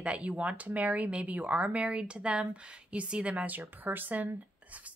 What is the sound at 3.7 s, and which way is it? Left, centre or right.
Speech, right.